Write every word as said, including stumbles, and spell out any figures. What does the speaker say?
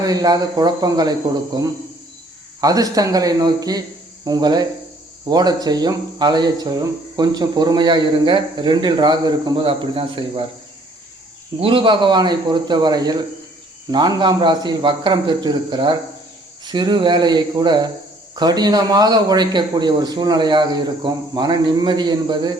தேவையில்லாத குழப்பங்களை கொடுக்கும். அதிர்ஷ்டங்களை நோக்கி உங்களை ஓடச் செய்யும், அலையச் செய்யும். கொஞ்சம் பொறுமையாக இருங்க. ரெண்டில் ராகு இருக்கும்போது அப்படி தான் செய்வார். குரு பகவானை பொறுத்தவரையில் நான்காம் ராசியில் வக்கரம் பெற்றிருக்கிறார். சிறு வேலையை கூட கடினமாக உழைக்கக்கூடிய ஒரு சூழ்நிலையாக இருக்கும். மன நிம்மதி என்பது.